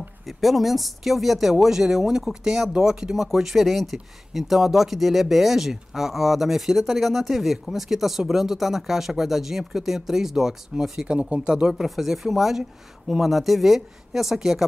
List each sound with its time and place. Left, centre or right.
0.3 s speech: centre